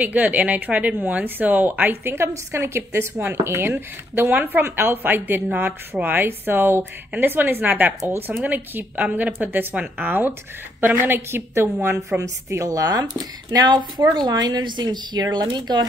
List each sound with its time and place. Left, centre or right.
0.0 s a woman's voice: centre; by 15.9 s right